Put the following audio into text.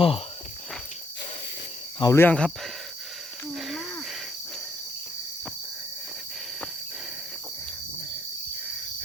เอาเรื่องครับ เหนื่อยมาก